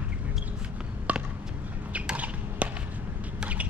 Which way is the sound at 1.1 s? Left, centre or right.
Right.